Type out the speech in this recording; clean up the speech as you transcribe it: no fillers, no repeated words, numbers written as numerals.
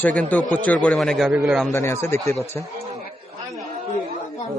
কিন্তু প্রচুর পরিমাণে গাভীগুলোর আমদানি আছে, দেখতেই পাচ্ছেন।